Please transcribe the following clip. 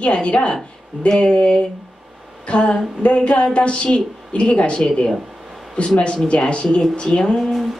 이게 아니라 내가 다시 이렇게 가셔야 돼요. 무슨 말씀인지 아시겠지요?